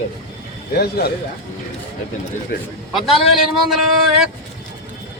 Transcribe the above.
14,800.